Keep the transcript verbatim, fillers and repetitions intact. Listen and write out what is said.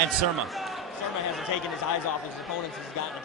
And Surma. Surma hasn't taken his eyes off his opponents. He's gotten a